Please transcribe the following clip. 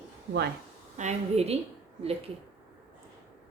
Y. I am very lucky.